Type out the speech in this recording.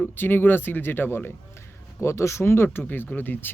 চিনিগুড়া silk যেটা বলে। কত সুন্দর টু পিসগুলো দিচ্ছি।